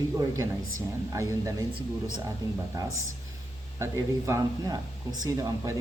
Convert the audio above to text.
Reorganize yan ayon na rin siguro sa ating batas at i-revamp nga kung sino ang pwede.